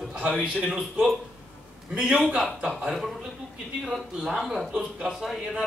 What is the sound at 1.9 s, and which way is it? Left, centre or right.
Speech, centre.